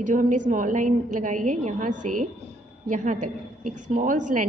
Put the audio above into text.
जो हमने small line लगाई है यहाँ से यहाँ तक एक स्मॉल।